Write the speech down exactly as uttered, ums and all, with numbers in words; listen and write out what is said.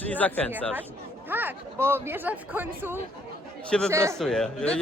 Czyli zachęcasz. Jechać. Tak, bo wieża w końcu Się wyprostuje.